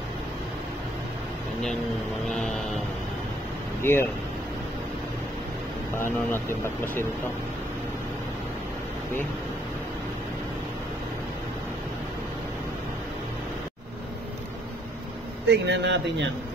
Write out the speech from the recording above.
Kanyang mga gear. Paano natin baklasin ito? Okay. Tingnan natin yan.